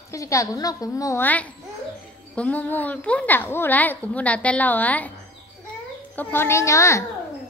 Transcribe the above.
Koj tsis kam kuv noj kuv mus, kuv mus mus puag nram ub lawm, kuv mus nram tais laus. Koj phob neb nyob.